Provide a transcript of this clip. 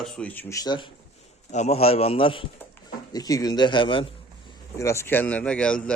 Su içmişler. Ama hayvanlar 2 günde hemen biraz kendilerine geldiler.